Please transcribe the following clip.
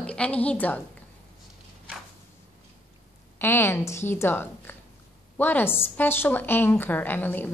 And he dug. And he dug. What a special anchor, Emily.